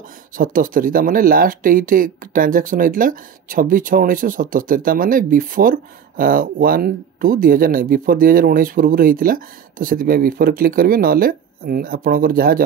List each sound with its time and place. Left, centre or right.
0.4 s speech: right